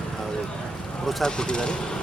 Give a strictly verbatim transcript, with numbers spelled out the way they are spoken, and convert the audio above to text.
ಅವರು ಪ್ರೋತ್ಸಾಹ ಕೊಟ್ಟಿದ್ದಾರೆ.